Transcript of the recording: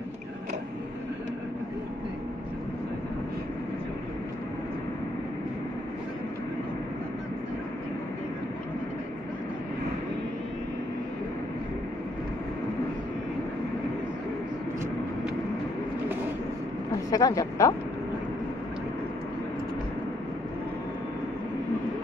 あ、しゃがんじゃった？